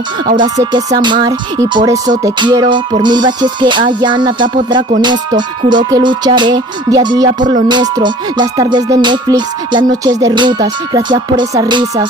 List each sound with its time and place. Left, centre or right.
0.4 s speech: centre